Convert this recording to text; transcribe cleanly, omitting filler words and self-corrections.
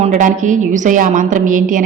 ఉండడానికి యూజ్ అయ్యే ఆ మంత్రం ఏంటి అని.